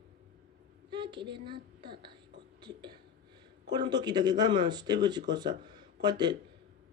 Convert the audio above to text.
あ、綺麗になった。はい、こっち。この時だけ我慢して、ブジコさん。こうやって。